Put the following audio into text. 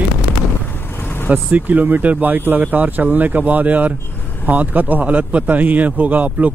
80 kilometre bike लगातार चलने के बाद यार हाथ का तो हालत पता ही है होगा आप लोग।